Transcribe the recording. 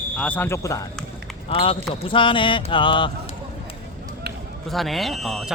아산 족구단. 아, 그쵸. 부산에 자.